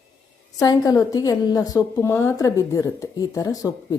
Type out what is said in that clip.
ಸಾಯಂಕಾಲ ಹೊತ್ತಿಗೆ ಎಲ್ಲ ಸೊಪ್ಪು ಮಾತ್ರ ಬಿದ್ದಿರುತ್ತೆ. ಈ ಥರ ಸೊಪ್ಪು.